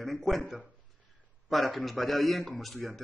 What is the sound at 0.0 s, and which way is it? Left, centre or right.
A man's voice, centre.